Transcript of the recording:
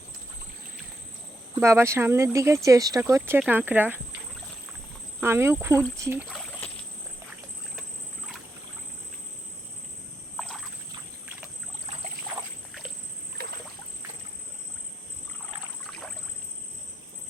বাবা সামনের দিকে চেষ্টা করছে কাঁকড়া, আমিও খুঁজছি।